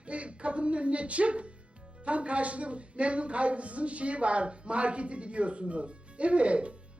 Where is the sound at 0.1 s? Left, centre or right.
Right.